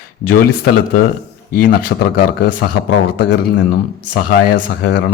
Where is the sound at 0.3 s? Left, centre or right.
Left.